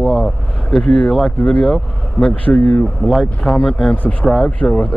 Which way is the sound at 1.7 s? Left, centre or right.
Centre.